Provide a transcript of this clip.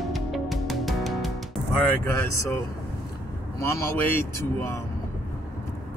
All right, guys, so I'm on my way to